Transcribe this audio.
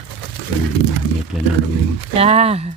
เป็นดินเม็ดแล้วนะน้องหนิง จ้า